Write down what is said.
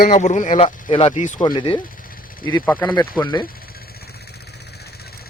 విధంగా పట్టుకుని ఇలా ఇలా తీసుకోండి. ఇది పక్కన పెట్టుకోండి.